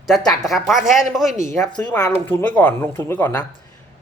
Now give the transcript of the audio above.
จะจัดนะครับพระแท้นี่ไม่ค่อยหนีครับ ซื้อมาลงทุนไว้ก่อนลงทุนไว้ก่อนนะ